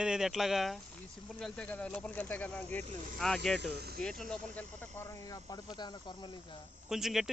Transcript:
ఇది ఎట్లాగా? ఈ సింపుల్గా వెళ్తాయి కదా, లోపలికి వెళ్తాయి కదా గేట్లు. గేటు. గేట్లు లోపలికి వెళ్ళిపోతే కొర ఇక పడిపోతాయి అన్న కొరమలు. ఇక కొంచెం గట్టి.